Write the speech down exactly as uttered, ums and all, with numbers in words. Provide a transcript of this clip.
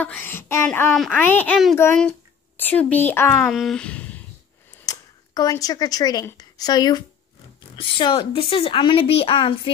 And um, I am going to be um going trick-or-treating. So you, so this is, I'm gonna be um.